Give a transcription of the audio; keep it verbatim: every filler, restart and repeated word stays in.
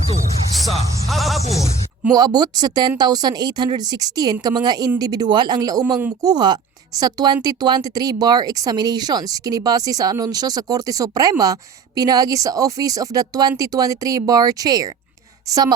Sa hapon. Moabot sa ten thousand eight hundred sixteen ka mga individual ang laumang mukuha sa twenty twenty-three bar examinations, kini base sa anunsyo sa Korte Suprema pinaagi sa Office of the twenty twenty-three Bar Chair. Sa